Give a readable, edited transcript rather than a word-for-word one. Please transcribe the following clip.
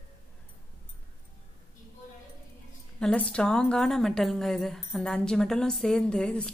நல்லா ஸ்ட்ராங்கான மெட்டலுங்க இது. அந்த 5 மெட்டலும் சேர்ந்து இது.